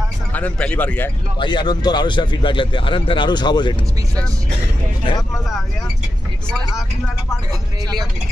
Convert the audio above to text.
आनंद पहली बार गया है। तो आइए आनंद और आरुष का फीडबैक लेते हैं। Anand and Aarush, how was it? Speechless. बहुत मजा आ गया। It was आखिरी वाला part really amazing.